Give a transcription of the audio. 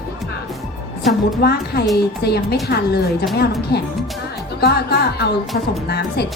ค่ะ สมมุติว่าใครจะยังไม่ทานเลยจะไม่เอาน้ำแข็ง ใช่ ก็เอาผสมน้ำเสร็จ